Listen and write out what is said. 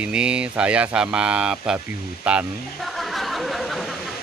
Ini saya sama babi hutan.